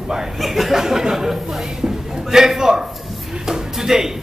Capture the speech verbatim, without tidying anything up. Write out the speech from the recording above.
Bye. Therefore, today.